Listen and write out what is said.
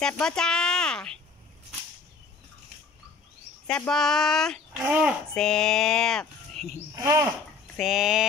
แซ่บบ่จ้า แซ่บบ่ แซ่บ แซ่